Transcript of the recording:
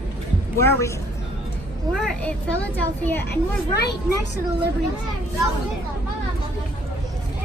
Where are we? We're in Philadelphia, and we're right next to the Liberty.